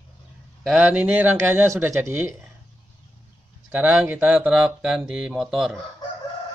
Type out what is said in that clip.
Dan ini rangkaiannya sudah jadi. Sekarang kita terapkan di motor.